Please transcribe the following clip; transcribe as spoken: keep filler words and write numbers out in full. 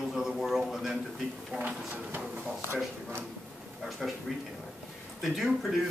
Of the world, and then to Peak Performance, which is what we call specialty run, or specialty retailer. They do produce.